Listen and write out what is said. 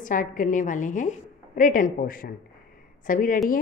Start करने वाले हैं रिटन पोर्शन। सभी रेडी हैं?